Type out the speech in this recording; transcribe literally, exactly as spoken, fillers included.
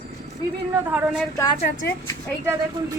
বিভিন্ন ধরনের গাছ আছে। এইটা দেখুন।